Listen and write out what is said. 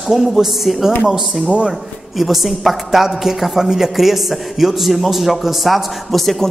Como você ama o Senhor e você é impactado, quer que a família cresça e outros irmãos sejam alcançados, você quando